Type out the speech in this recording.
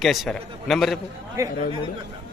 కేశ్వర. Number చెప్పు. 63.